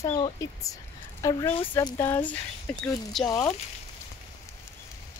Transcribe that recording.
So it's a rose that does a good job.